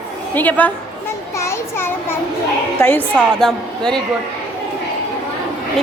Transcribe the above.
நீங்கப்பா? தயிர் சாதம். தயிர் சாதம், வெரி குட்.